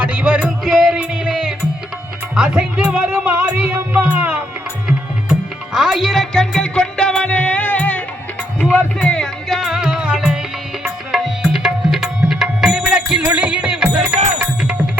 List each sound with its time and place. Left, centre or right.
0.0 s music: right
0.6 s music: centre
0.9 s music: centre
3.3 s music: right
4.9 s music: centre
6.3 s music: centre; by 8.9 s left
9.0 s music: centre
9.5 s music: centre
13.2 s music: right